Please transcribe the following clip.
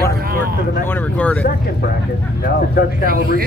I want to record it. Second bracket. No. To touchdown.